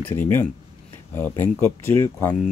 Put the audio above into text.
드리면 뱀껍질